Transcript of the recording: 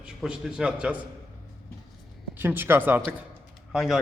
Şu poşeti içine atacağız. Kim çıkarsa artık hangi